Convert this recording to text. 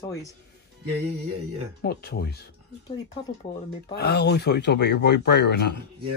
Toys. Yeah. What toys? There's bloody paddleboard on my bike. Oh, I thought you were talking about your vibrator and that. Yeah.